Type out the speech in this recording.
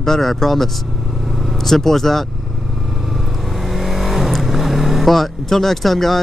Better, I promise. Simple as that. But until next time, guys.